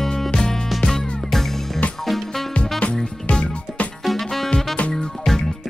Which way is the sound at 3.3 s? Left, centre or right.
Left.